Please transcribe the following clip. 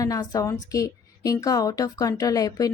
నా సౌండ్స్కి ఇంకా out of control అయిపోయిన.